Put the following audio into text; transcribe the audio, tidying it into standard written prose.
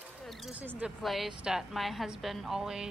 This is the place that my husband always